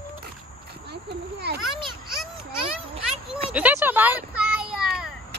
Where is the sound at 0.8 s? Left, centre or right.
Right.